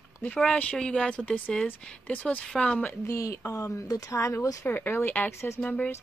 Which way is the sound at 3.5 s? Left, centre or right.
Left.